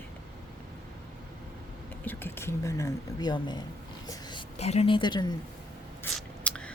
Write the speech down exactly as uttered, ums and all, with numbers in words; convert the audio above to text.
이렇게 길면은 위험해. 다른 애들은.